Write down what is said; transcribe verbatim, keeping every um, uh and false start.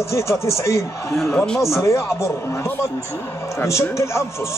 دقيقة تسعين والنصر يعبر ضمك بشق الأنفس.